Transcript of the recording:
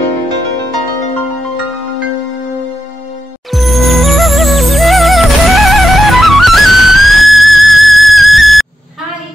Hi.